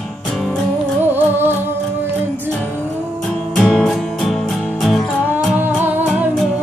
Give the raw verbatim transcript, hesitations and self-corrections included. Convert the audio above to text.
Oh, do.